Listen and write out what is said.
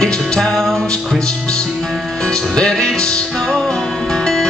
It's a town's Christmas Eve, so let it snow.